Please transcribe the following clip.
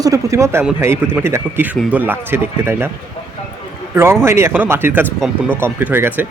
ছোট প্রতিমা তেমন হয়। এই প্রতিমাটি দেখো কি সুন্দর লাগছে দেখতে, তাই না? রং হয়নি এখনো, মাটির কাজ সম্পূর্ণ কমপ্লিট হয়ে গেছে।